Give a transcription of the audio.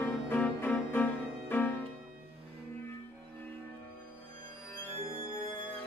(no speech)